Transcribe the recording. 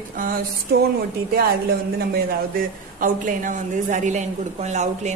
Stone ஒட்டிட்டு அதில் வந்து நம்ம ஏதாவது அவுட்லைனாக வந்து ஜரி லைன் கொடுப்போம், இல்லை அவுட்லைன்.